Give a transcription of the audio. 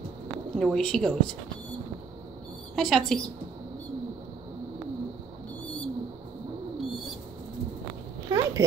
And away she goes. Hi, Schatzi. Hi,